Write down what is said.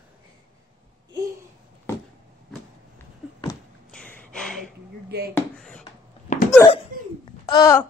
You're gay. Oh.